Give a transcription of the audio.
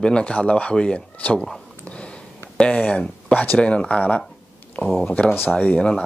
Inaan ka hadlaa waxa weeyaan isaguna waxaa jira inan caana oo magaranaysaay inan.